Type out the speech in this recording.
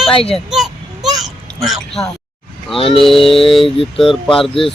पाहिजे. हा. आणि इतर पारदेश.